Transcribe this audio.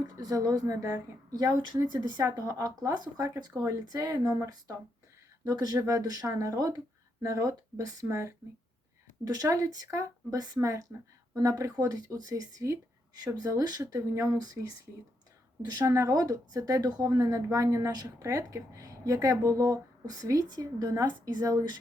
Залозна Дар'я. Я учениця 10 А класу Харківського ліцею номер 100. Доки живе душа народу, народ безсмертний. Душа людська безсмертна, вона приходить у цей світ, щоб залишити в ньому свій слід. Душа народу – це те духовне надбання наших предків, яке було у світі до нас і залишиться.